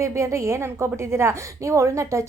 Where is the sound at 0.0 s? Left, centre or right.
Right.